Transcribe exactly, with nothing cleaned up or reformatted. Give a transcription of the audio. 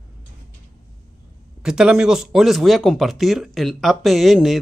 ¿Qué tal, amigos? Hoy les voy a compartir el A P N.